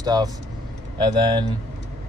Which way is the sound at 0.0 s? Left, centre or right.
Centre.